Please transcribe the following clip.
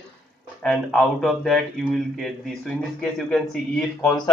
and out of that you will get this. So in this case you can see if